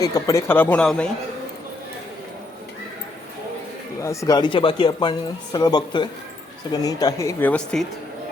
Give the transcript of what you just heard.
कपडे खराब होणार नाही. प्लस गाडीच्या बाकी आपण सगळं बघतोय, सगळं नीट आहे, व्यवस्थित.